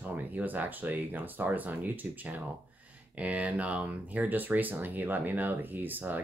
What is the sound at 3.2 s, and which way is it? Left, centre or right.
Speech, right.